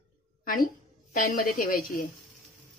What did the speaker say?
आणि पॅनमध्ये ठेवायची आहे.